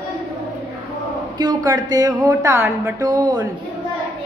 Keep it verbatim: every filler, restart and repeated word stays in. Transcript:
क्यों करते हो टाल मटोल।